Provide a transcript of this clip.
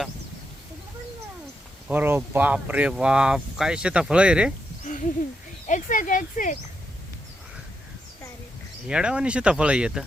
अरे बाप रे बाप, काय सीताफळ आहे रे! एक एक एक एक. येड्यावानी सीताफळ येत.